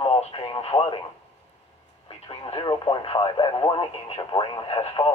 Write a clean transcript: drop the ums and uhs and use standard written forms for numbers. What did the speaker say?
Small stream flooding. Between 0.5 and 1 inch of rain has fallen.